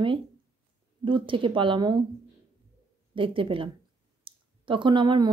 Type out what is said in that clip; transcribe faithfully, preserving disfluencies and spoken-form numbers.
দূর থেকে পালামৌ দেখতে পেলাম। তখন আমার।